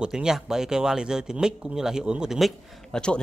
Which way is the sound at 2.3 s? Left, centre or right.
Centre.